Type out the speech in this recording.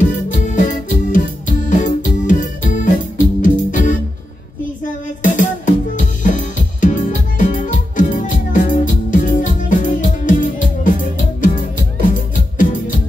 Si sabes que por ti sufro, si sabes que por ti muero, si sabes que yo te quiero, que yo te quiero, que yo te quiero.